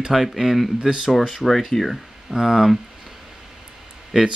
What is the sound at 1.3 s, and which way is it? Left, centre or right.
Speech, centre.